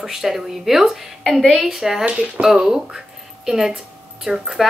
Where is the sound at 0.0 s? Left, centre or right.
Centre.